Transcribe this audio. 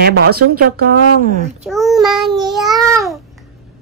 Mẹ bỏ xuống cho con. Xuống mà nhiều.